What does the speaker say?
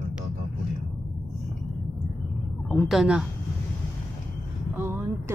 到大埔寮。红灯啊！红灯。